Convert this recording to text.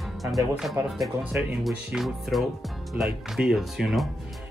And there was a part of the concert in which she would throw like bills, you know.